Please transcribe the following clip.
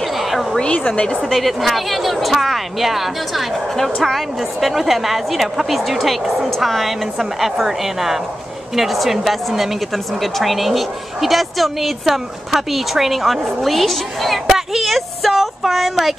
A reason. They just said they didn't have time. Yeah. No time. No time to spend with him, as you know, puppies do take some time and some effort and you know, just to invest in them and get them some good training. He does still need some puppy training on his leash, but he is so fun. Like,